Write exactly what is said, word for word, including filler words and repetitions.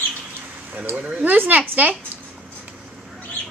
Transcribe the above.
And the winner is... Who's next, eh?